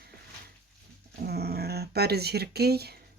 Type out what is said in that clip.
Перець гіркий.